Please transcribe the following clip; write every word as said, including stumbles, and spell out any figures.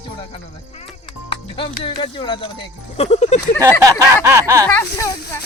चिवडा खाणार आहे. ग्रामसेविका चिवडा जरा.